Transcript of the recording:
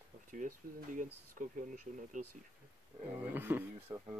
Auf die Wespe sind die ganzen Skorpione schon aggressiv. Ne? Ja, weil die übelst auf.